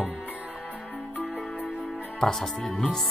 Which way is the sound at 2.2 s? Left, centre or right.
Centre.